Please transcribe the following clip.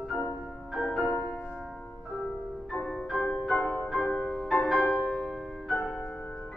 (no speech)